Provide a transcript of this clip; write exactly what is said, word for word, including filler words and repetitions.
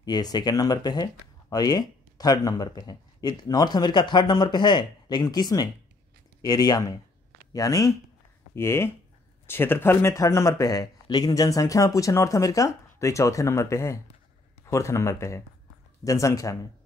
ये second number पे है और ये थर्ड नंबर पे है। ये north America third number पे है, लेकिन किस में? एरिया में, यानी ये क्षेत्रफल में थर्ड नंबर पे है, लेकिन जनसंख्या में पूछे नॉर्थ अमेरिका तो ये चौथे नंबर पे है, फोर्थ नंबर पे है जनसंख्या में।